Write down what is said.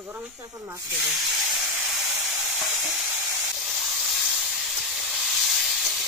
গরম হচ্ছে, এখন মাছ দেবো।